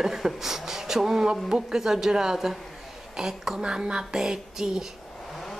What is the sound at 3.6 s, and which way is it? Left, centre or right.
A woman's voice, right.